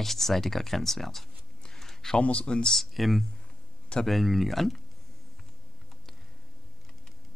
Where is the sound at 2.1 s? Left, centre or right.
Left.